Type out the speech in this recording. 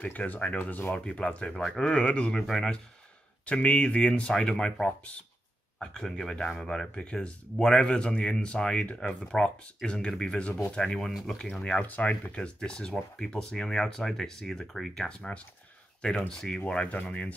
because I know there's a lot of people out there who are like, oh, that doesn't look very nice. To me, the inside of my props, I couldn't give a damn about it, because whatever's on the inside of the props isn't going to be visible to anyone looking on the outside, because this is what people see on the outside. They see the Krieg Gasmask. They don't see what I've done on the inside.